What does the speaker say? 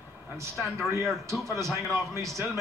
And Stander here, two fellas hanging off him. He's still.